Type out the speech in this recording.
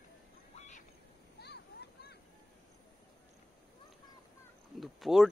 ಒಂದು ಪೋರ್ಟ್.